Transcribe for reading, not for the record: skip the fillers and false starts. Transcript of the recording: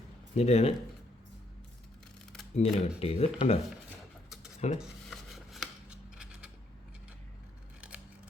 എന്നിട്ട് ഞാൻ ഇങ്ങനെ കട്ട് ചെയ്ത് കണ്ടോ, കണ്ടോ?